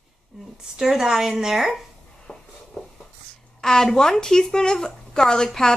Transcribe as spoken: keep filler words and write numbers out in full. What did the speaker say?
And stir that in there. Add one teaspoon of garlic powder.